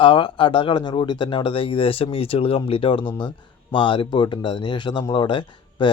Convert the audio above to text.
ആ അട കളഞ്ഞോടുകൂടി തന്നെ അവിടെ ഏകദേശം ഈച്ചകൾ കംപ്ലീറ്റ് അവിടെ നിന്ന് മാറിപ്പോയിട്ടുണ്ട്. അതിനുശേഷം നമ്മളവിടെ.